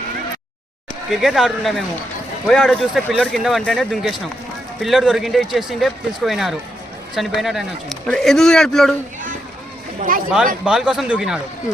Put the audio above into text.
Cricket ఆడుతుండే మేము. పోయి ఆడ చూస్తే పిల్లడు కింద వంటనే దుంకేసినాం. పిల్లడు దొరికింటే ఇచ్చేసింటే తీసుకుపోయినారు, చనిపోయినాడు అని వచ్చింది. మరి ఎందుకు దూకినాడు పిల్లోడు? బాల్ కోసం దూకినాడు.